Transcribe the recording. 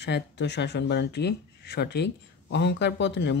স্বায়ত্তশাসন বানানটি সঠিক। অহংকার পতনের।